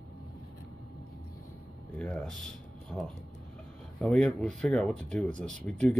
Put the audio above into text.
Yes. Huh. Now we figure out what to do with this. We do